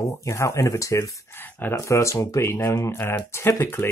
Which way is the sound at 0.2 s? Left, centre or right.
Left.